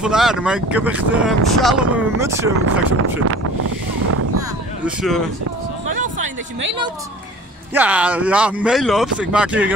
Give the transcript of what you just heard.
Van de aarde, maar ik heb echt een sjaal om mijn muts moet ik straks opzetten. Dus, Maar wel fijn dat je meeloopt. Ja, meeloopt. Ik maak hier